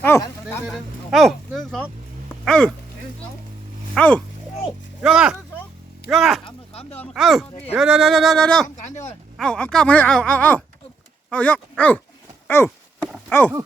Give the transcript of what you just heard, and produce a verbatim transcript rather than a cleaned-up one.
เอา เอา หนึ่งสอง เอา เอา ยกอ่ะ ยกอ่ะ เอาเดี๋ยวเดี๋ยวเดี๋ยวเดี๋ยวเดี๋ยว เอาเอากล้ามให้เอาเอาเอา เอายกเอา เอา เอา